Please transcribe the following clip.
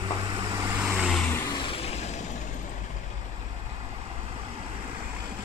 (no speech)